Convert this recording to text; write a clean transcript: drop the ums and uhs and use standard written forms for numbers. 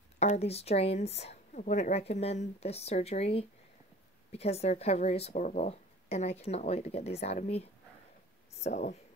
Are these drains. I wouldn't recommend this surgery because the recovery is horrible, and I cannot wait to get these out of me. So.